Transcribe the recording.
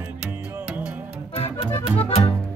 Dios.